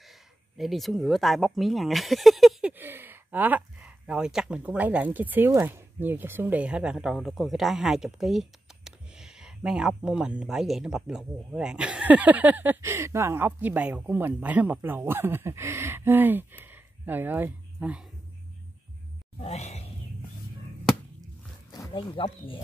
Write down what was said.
Để đi xuống rửa tay bóc miếng ăn. Đó. Rồi chắc mình cũng lấy lại một chút xíu rồi, nhiều cho xuống đề hết bạn. Rồi được coi cái trái 20 kg. Mấy ăn ốc của mình bởi vậy nó mập lù các bạn. Nó ăn ốc với bèo của mình bởi nó mập lù. Trời ơi. Lấy gốc về.